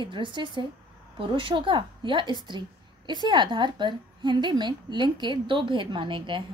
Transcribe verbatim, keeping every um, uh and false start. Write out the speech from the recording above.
दृष्टि से पुरुष होगा या स्त्री। इसी आधार पर हिंदी में लिंग के दो भेद माने गए हैं।